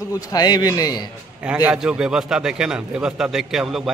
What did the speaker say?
कुछ खाए भी नहीं है। यहाँ का जो व्यवस्था देखे ना, व्यवस्था देख के हम लोग।